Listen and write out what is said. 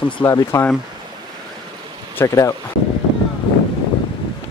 Some slabby climb. Check it out.